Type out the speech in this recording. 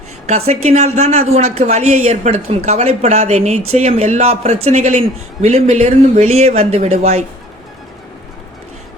கசக்கினால் தான் அது உனக்கு வலியை ஏற்படுத்தும். கவலைப்படாதே, நிச்சயம் எல்லா பிரச்சனைகளின் விளிம்பிலிருந்தும் வெளியே வந்து விடுவாய்.